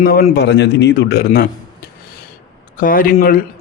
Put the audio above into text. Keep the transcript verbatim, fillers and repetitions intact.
എന്നവൻ പറഞ്ഞതിനെ തുടർന്ന് കാര്യങ്ങൾ.